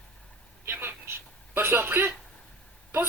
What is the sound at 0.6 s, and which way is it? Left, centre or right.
A man's voice, right.